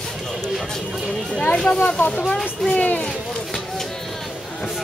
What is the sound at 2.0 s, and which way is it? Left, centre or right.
Speech, left.